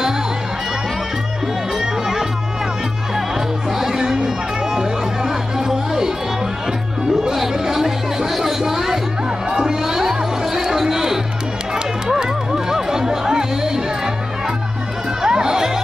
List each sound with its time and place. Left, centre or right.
1.8 s music: centre
3.7 s music: centre
7.2 s chatter: centre
9.5 s music: centre
15.2 s music: centre